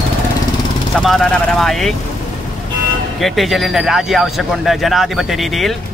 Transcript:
സമാധാനപരമായി KT ജലീലിന്റെ രാജി ആവശ്യക്കൊണ്ട് ജനാധിപത്യ രീതിയിൽ.